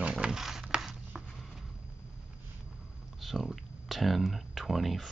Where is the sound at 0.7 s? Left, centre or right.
Centre.